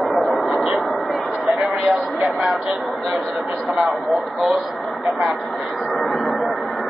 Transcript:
Thank you. Everybody else can get mounted. Those that have just come out and walked the course, get mounted, please.